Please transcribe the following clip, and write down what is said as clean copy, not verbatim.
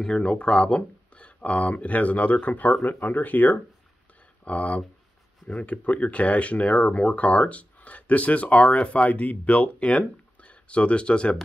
Here, no problem. It has another compartment under here. You can put your cash in there or more cards. This is RFID built in. So this does have